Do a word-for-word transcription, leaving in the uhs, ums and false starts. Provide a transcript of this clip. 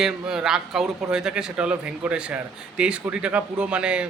রাগ কারোর উপর হয়ে থাকে সেটা হলো ভেঙ্কটেশ আয়ার। তেইশ কোটি টাকা পুরো মানে।